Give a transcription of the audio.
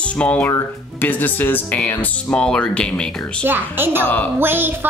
Smaller businesses and smaller game makers. Yeah, and they're way